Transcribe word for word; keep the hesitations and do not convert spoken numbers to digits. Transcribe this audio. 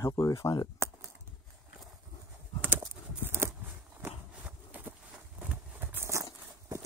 Hopefully we find it.